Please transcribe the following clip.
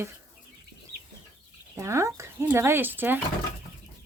Так, і давай ще.